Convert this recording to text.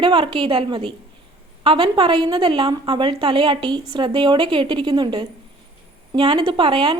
Work ചെയ്താൽ മതി. അവൻ പറയുന്നതെല്ലാം അവൾ തലയാട്ടി ശ്രദ്ധയോടെ കേട്ടിരിക്കുന്നുണ്ട്. ഞാനിത് പറയാൻ.